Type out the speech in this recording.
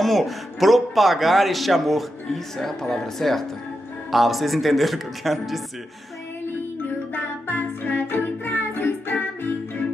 Como propagar este amor. Isso é a palavra certa? Ah, vocês entenderam o que eu quero dizer. Coelhinho da Páscoa que trazes pra mim.